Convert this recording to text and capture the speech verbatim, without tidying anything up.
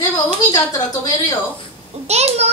でも海だったら飛べるよ。でも。